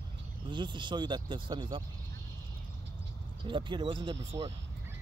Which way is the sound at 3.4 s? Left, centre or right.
Right.